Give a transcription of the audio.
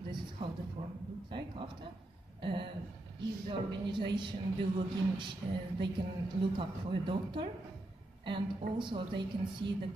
This is how the form looks like after. If the organization will log in, they can look up for a doctor, and also they can see the